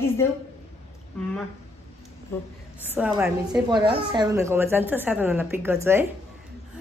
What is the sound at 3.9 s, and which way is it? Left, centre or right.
A woman's voice, centre.